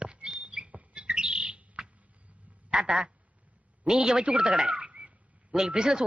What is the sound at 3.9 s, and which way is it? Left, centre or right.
Speech, centre.